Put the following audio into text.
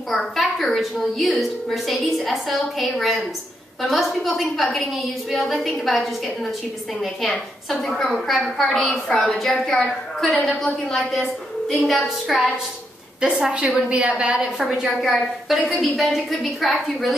For factory original used Mercedes SLK rims. When most people think about getting a used wheel, they think about just getting the cheapest thing they can. Something from a private party, from a junkyard, could end up looking like this, dinged up, scratched. This actually wouldn't be that bad from a junkyard, but it could be bent, it could be cracked. You really